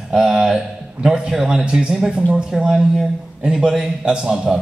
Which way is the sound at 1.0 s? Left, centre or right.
Right.